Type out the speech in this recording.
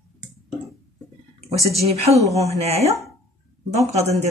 واش تجيني بحال ال rond هنايا. Donc غادي ندير.